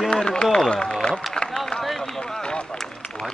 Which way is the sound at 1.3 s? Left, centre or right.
Centre.